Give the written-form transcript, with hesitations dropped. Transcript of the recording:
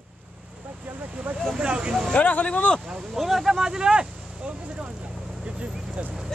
এরা খলিক মামু, ওরা একটা মাছ দিলে।